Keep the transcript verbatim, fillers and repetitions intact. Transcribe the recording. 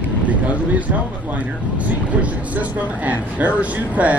Because of his helmet liner, seat cushion system, and parachute pad.